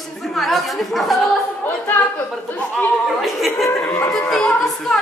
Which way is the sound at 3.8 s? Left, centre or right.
Left.